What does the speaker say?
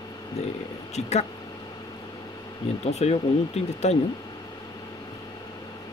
De Chicago. Y entonces yo con un tinte estaño.